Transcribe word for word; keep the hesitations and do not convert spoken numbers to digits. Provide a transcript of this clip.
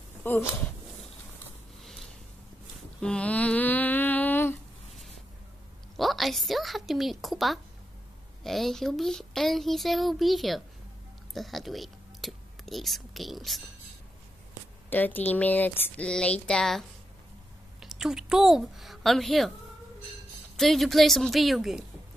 Ooh. Mm. Well, I still have to meet Koopa, and he'll be, and he said he'll be here. Just have to wait to play some games. Thirty minutes later. Two, I'm here. Time to play some video game.